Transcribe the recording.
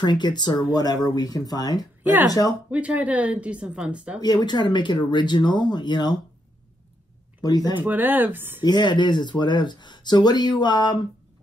Trinkets or whatever we can find. Right, Michelle? We try to do some fun stuff. Yeah, we try to make it original, you know. What do you think? It's whatevs. Yeah, it is. It's whatevs. So what do you,